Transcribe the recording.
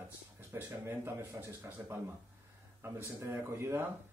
Especialment amb els franciscans de Palma, amb el centre d'acollida.